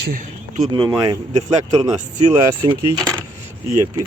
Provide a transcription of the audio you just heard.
Тут ми маємо дефлектор у нас цілесенький, є.